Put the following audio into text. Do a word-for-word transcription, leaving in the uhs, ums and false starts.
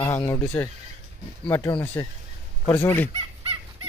ആ അങ്ങോട്ട് ശേ, മറ്റൊന്ന് ശേ, കുറച്ചും കൂടി.